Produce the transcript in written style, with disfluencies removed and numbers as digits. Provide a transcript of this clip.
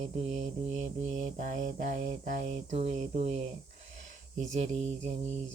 루에 루에 루에 다에 다에 다에 도에 도에 이제리 이제미.